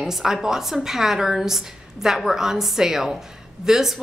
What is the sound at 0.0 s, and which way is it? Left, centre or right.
A woman's voice, centre.